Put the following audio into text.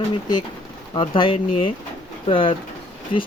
অধ্যায় নিয়ে।